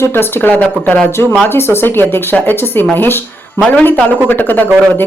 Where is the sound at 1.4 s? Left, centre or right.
Left.